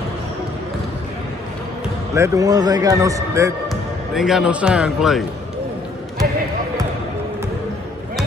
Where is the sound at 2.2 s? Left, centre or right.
Centre.